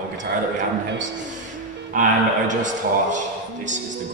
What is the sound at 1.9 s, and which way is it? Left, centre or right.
Speech, right.